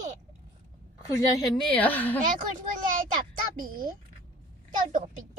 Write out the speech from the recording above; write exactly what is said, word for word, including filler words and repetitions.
คุณยายเฮนนี่เหรอ และคุณคุณยายจับเจ้าบี เจ้าตัวปิด